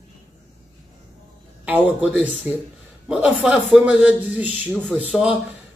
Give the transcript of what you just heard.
algo acontecer. Malafaia foi, mas já desistiu, foi só.